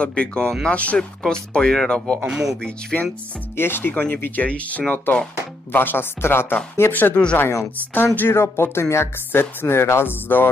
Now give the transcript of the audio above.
Sobie go na szybko spoilerowo omówić, więc jeśli go nie widzieliście, no to wasza strata. Nie przedłużając, Tanjiro po tym, jak setny raz zdołał